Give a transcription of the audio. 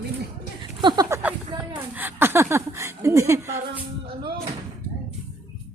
Hindi. Parang ano,